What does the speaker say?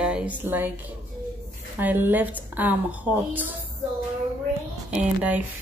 Guys, like my left arm hot and I.